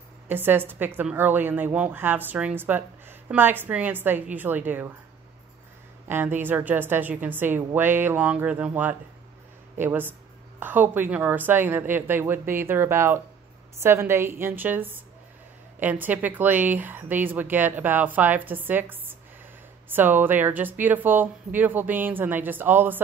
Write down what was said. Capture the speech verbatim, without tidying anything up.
It says to pick them early and they won't have strings, but in my experience, they usually do. And these are just, as you can see, way longer than what it was hoping or saying that it, they would be. They're about seven to eight inches. And typically these would get about five to six. So they are just beautiful, beautiful beans, and they just all of a sudden